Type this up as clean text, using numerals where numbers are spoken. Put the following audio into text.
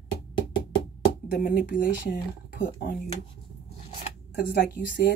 The manipulation put on you. Because it's like you said